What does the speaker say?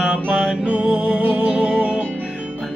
Pano.